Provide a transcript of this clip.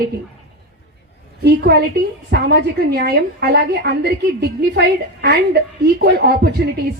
Equality, సామాజిక న్యాయం, అలాగే అందరికీ dignified and equal opportunities.